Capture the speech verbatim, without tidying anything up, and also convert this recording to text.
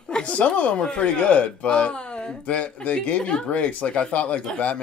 Some of them were pretty good, but Uh, they they gave you breaks. Like I thought, like the Batman.